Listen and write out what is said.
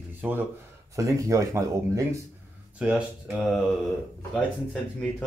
Solo. Verlinke ich euch mal oben links. Zuerst 13 cm.